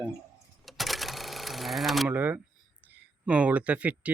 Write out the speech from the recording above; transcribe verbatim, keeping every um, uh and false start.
അങ്ങനെ നമ്മൾ മുകളിലത്തെ ഫിറ്റ്.